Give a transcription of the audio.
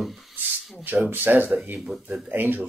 Job says that the angels